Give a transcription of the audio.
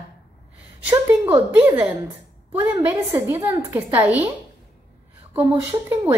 Yo tengo didn't. ¿Pueden ver ese didn't que está ahí? Como yo tengo